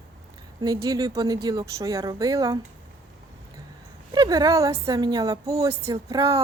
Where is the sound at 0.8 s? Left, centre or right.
Centre.